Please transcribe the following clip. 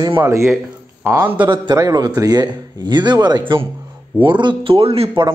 சினிமாலேயே ஆந்திர திரையுலகத்திலேயே இதுவரைக்கும் ஒரு தோல்வி படம்.